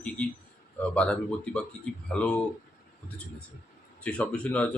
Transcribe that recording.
কী কী বাধা বিপত্তি বা কী কী ভালো হতে চলেছে, সেই সব বিষয় নিয়ে আলোচনা।